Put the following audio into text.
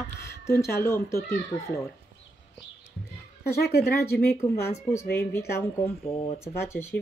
Atunci luăm tot timpul flori. Așa că, dragii mei, cum v-am spus, vă invit la un compot, să faceți și